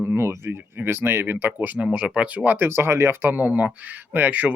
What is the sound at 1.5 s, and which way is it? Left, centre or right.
Speech, right.